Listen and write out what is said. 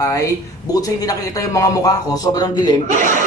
Ay, bukod sa hindi nakikita yung mga mukha ko, sobrang dilim.